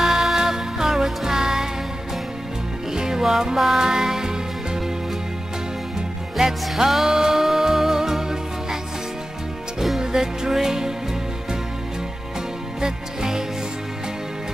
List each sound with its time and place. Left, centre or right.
0.0 s music: centre
2.9 s music: centre
5.9 s music: centre
9.8 s music: centre
12.8 s music: centre